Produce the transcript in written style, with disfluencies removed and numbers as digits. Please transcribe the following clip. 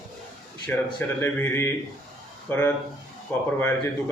शेतातल्या विहिरी, परत कॉपर वायरचे दुकान.